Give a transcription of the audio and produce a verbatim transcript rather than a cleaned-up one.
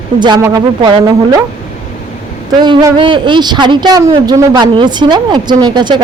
জামা কাপড় পরানো হলো। তো এইভাবে এই শাড়িটা আমি ওর জন্য বানিয়েছিলাম একজনের কাছে।